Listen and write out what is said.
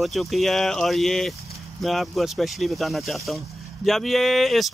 हो चुकी है। और ये मैं आपको स्पेशली बताना चाहता हूँ, जब ये इस।